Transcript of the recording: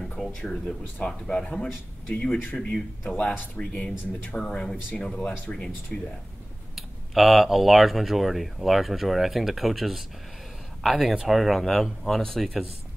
Culture that was talked about. How much do you attribute the last three games and the turnaround we've seen over the last three games to that? A large majority, a large majority. I think the coaches, I think it's harder on them, honestly, because